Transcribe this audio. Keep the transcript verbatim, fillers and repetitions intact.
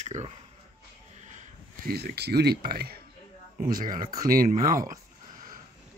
Girl. She's a cutie pie. Ooh, I got a clean mouth.